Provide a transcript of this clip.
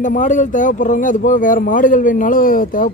இந்த மாடுகள் தேவைப்படுறவங்க அது போக வேறு மாடுகள் வேணுனாலும் தேவை.